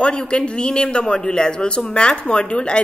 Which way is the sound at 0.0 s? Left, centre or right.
Left.